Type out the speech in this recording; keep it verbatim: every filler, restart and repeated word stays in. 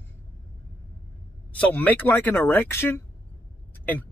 So make like an erection and